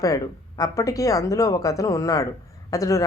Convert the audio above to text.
ఆపాడు. అప్పటికే అందులో ఒకతను ఉన్నాడు. అతడు.